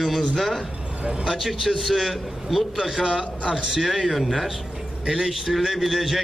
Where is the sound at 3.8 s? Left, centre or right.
Centre.